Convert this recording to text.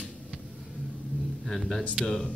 And that's the